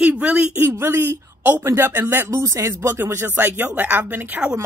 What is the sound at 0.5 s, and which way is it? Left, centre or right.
Speech, right.